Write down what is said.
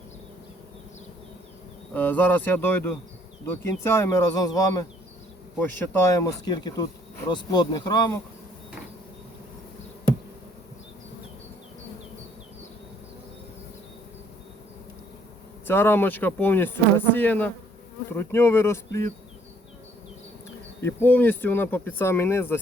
Зараз я дойду до кінця, і ми разом з вами посчитаємо, скільки тут розплодних рамок. Ця рамочка повністю засіяна, трутньовий розплід. І повністю вона по під самий низ.